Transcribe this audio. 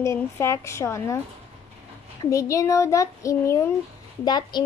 Infection. Did you know that immune